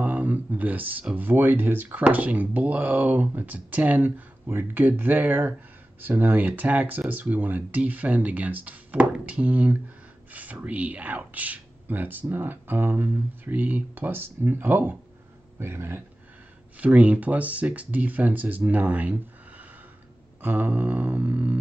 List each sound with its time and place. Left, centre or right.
0.0 s a sound: right
1.1 s speech: right
16.8 s speech: centre
20.4 s speech: right